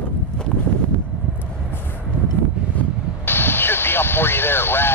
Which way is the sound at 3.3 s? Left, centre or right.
Left.